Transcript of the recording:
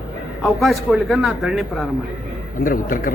ಅವಕಾಶ ಕೊಡ್ಲಿಕ್ಕೆ ನಾ ಧರಣಿ ಪ್ರಾರಂಭ ಮಾಡ್ತೀನಿ. ಅಂದ್ರೆ ಉತ್ತರ.